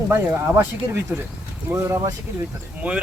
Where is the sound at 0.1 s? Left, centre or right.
Right.